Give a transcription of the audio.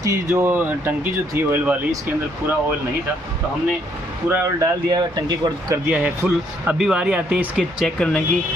जो टंकी जो थी ऑयल वाली, इसके अंदर पूरा ऑयल नहीं था, तो हमने पूरा ऑयल डाल दिया है, टंकी को कर दिया है फुल। अभी बारी आती है इसके चेक करने की।